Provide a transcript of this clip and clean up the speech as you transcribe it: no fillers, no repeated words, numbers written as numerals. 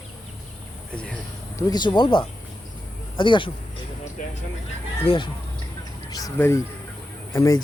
এই যে, হ্যাঁ, তুমি কিছু বলবা? এদিকে আসো, এদিকে আসো। It's very amazing.